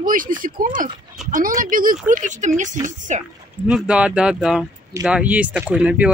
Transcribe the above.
Боюсь насекомых, оно на белые куртки что-то мне садится. Ну да. Да, есть такой на белой.